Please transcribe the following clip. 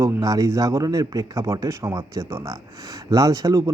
নারী জাগরণের প্রেক্ষাপটে সমাজ চেতনা। লালসালু।